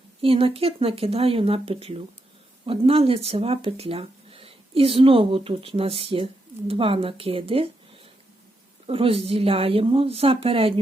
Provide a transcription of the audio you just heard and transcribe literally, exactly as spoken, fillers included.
І накид накидаю на петлю. Одна лицева петля. І знову тут у нас є два накиди. Розділяємо за передню.